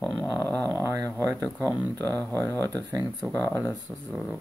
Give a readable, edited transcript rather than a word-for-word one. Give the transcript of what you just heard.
Heute fängt sogar alles so.